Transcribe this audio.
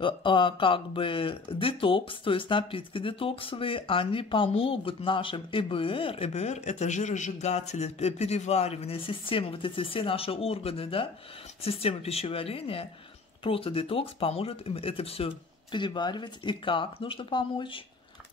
Как бы детокс, то есть напитки детоксовые, они помогут нашим ЭБР, ЭБР — это жиросжигатели, переваривание, системы, вот эти все наши органы, да, системы пищеварения, протодетокс поможет им это все переваривать. И как нужно помочь?